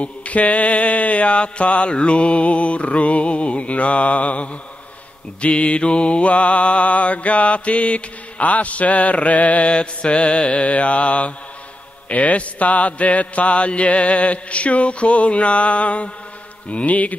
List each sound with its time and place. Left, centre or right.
0.0 s mantra: left